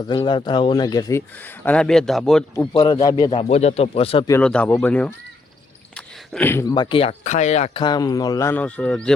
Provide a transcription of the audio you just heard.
પતંગ લાવતા હોવાના ઘેરથી. અને આ બે ધાબો ઉપર જ, આ બે ધાબો જ હતો, પછી પેલો ધાબો બન્યો. બાકી આખા એ આખા મોહલ્લાનો જે.